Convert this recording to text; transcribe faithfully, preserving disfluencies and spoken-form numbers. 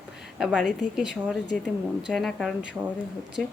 বাড়ি থেকে শহরে যেতে মন চায় না, কারণ শহরে হচ্ছে।